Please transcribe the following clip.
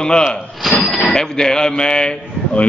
2 F 等于 ma，我们。